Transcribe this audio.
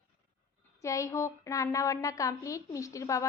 যাই হোক, রান্না বান্না কমপ্লিট। মিষ্টির বাবা।